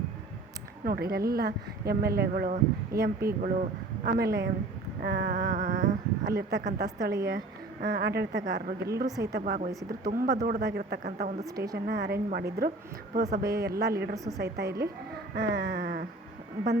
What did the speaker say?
ನೋಡಿರಿ, ಇಲ್ಲೆಲ್ಲ MLAಗಳು, MPಗಳು, ಆಮೇಲೆ ಅಲ್ಲಿರ್ತಕ್ಕಂಥ ಸ್ಥಳೀಯ ಆಡಳಿತಗಾರರು ಎಲ್ಲರೂ ಸಹಿತ ಭಾಗವಹಿಸಿದ್ರು. ತುಂಬ ದೊಡ್ಡದಾಗಿರ್ತಕ್ಕಂಥ ಒಂದು ಸ್ಟೇಜನ್ನು ಅರೇಂಜ್ ಮಾಡಿದರು. ಪುರಸಭೆಯ ಎಲ್ಲ ಲೀಡರ್ಸು ಸಹಿತ ಇಲ್ಲಿ ಬಂದು.